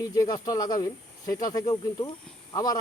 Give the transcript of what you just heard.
যে গাছটা লাগাবেন সেটা থেকেও কিন্তু আবার।